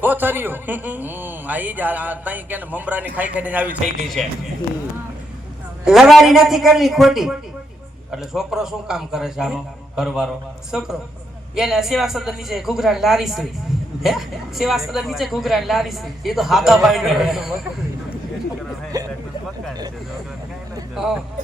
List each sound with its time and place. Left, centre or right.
0.0 s a man's voice: right
5.8 s a man's voice: centre
18.9 s a sound: right
20.9 s speech: centre